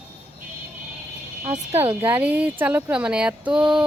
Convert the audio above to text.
আজকাল গাড়ি চালকরা মানে এত